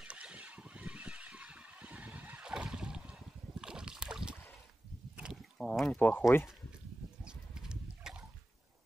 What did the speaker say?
О, неплохой.